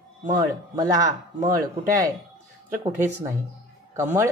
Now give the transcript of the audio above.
मळ, मलहा, मळ कुठे आहे? तर कुठेच नाही. कमळ.